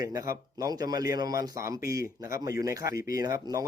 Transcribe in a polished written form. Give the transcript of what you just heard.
นะครับ น้องจะมาเรียนประมาณ 3 ปีนะครับ มาอยู่ในค่าย 4 ปีนะครับน้อง